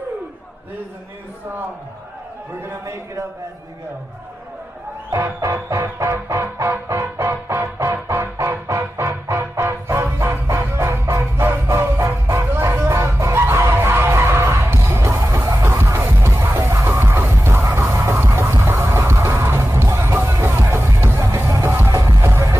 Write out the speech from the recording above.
This is a new song. We're gonna make it up as we go.